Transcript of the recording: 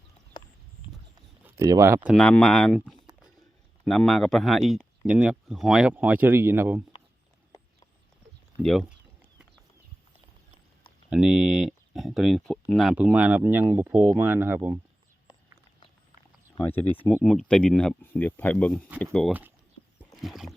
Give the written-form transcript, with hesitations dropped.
แต่อย่าว่าครับถ้าน้ำมา น้ำมากับปัญหาอีกอย่างนี้ครับคือหอยครับหอยเชอรี่นะครับผม เดี๋ยว อันนี้ตอนนี้น้ำเพิ่งมานะครับยังบุโพมานะครับผม หอยเชอรี่มุดใต้ดินนะครับ เดี๋ยวไผ่เบิ้งเอกโตก่อน